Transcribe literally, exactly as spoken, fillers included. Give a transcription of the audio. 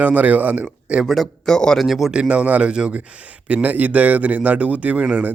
അറിയോ, എവിടെയൊക്കെ ഒരഞ്ഞ് പൊട്ടിയിട്ടുണ്ടാവുമെന്ന് ആലോചിച്ച് നോക്ക്. പിന്നെ ഇദ്ദേഹത്തിന് നടുകുത്തി വീണാണ്.